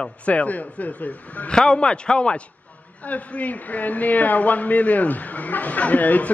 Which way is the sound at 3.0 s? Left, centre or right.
Left.